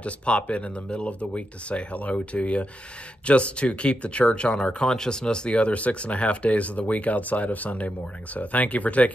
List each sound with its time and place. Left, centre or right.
0.0 s speech: left